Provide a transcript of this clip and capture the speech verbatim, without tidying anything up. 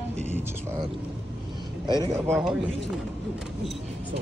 He, he just found it. Hey, they got Valhalla.